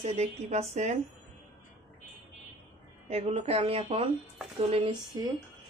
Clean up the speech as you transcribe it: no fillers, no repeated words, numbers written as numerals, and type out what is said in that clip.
দেখতেই পাচ্ছেন, এগুলোকে আমি এখন তুলে নিচ্ছি।